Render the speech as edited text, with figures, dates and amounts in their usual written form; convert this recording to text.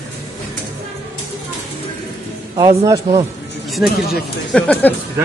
Ağzını açma lan. İçine girecek.